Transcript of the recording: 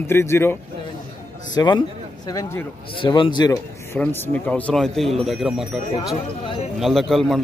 307 70 70. Friends, మీకు అవసరం అయితే వీళ్ళ దగ్గర మాట్లాడుకోవచ్చు. మల్దకల్ మండలం.